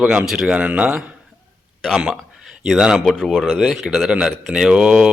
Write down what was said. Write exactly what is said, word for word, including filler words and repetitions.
காமிச்சிட்ருக்கானுன்னா, ஆமாம், இதுதான் நான் போட்டு ஓடுறது. கிட்டத்தட்ட நான் எத்தனையோ.